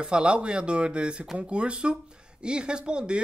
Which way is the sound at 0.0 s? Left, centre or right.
Right.